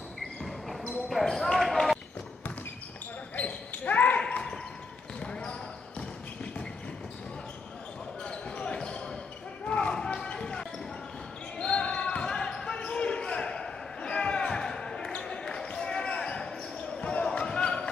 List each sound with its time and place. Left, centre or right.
0.4 s basketball bounce: centre
3.3 s basketball bounce: left
5.2 s basketball bounce: centre
8.2 s basketball bounce: centre